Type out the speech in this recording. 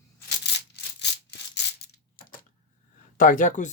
Так, дякую.